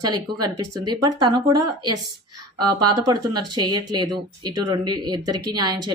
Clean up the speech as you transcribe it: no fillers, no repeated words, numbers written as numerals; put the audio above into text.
చాలా ఎక్కువ కనిపిస్తుంది. బట్ తను కూడా ఎస్ బాధపడుతున్నారు, చేయట్లేదు, ఇటు రెండు ఇద్దరికి న్యాయం.